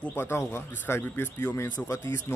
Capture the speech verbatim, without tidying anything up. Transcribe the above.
पता होगा, जिसका I B P S P O mains होगा तीस।